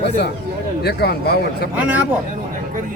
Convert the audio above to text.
50, 51, 52, 56. આપો.